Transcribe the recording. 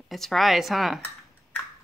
It's fries, huh?